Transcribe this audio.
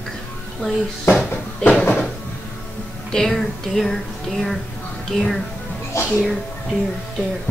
Place there. There, there, there, there, there, there, there.